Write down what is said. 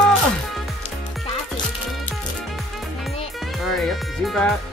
That's easy. Isn't it? All right, yep, Zubat.